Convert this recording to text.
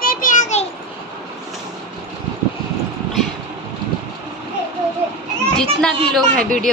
जितना भी लोग है वीडियो।